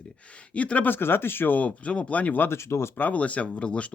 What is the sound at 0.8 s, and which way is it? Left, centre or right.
Speech, left.